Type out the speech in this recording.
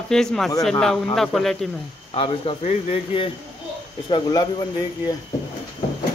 Face माशाल्लाह उमदा quality में है। आप इसका फेस देखिए, इसका गुलाबीपन देखिए।